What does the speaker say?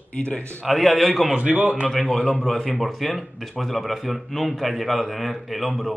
y 3. A día de hoy, como os digo, no tengo el hombro al 100%. Después de la operación nunca he llegado a tener el hombro.